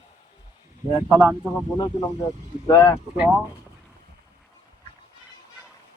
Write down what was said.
দেখ তাহলে আমি তোকে বলে দিলাম যে দেখ চ।